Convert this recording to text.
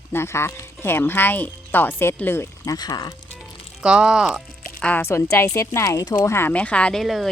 นะคะ แถมให้ต่อเซตเลยนะคะ ก็ สนใจเซตไหนโทรหาแม่ค้าได้เลย